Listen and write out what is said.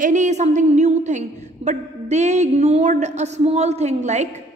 Any something new thing, but they ignored a small thing like.